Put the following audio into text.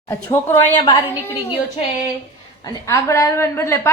આ છોકરો અહીંયા બહાર નીકળી ગયો છે અને આગળ આવવાને બદલે.